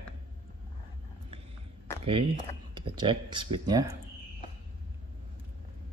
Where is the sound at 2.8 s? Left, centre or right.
Centre.